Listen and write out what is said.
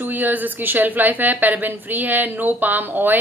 2 years इसकी shelf life है, paraben free है, no palm oil.